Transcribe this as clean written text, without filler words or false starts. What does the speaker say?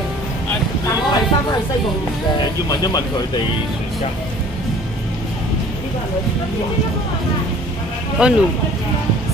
但我係翻返去西貢嘅。要問一問佢哋船家。呢個係咪？ Ano?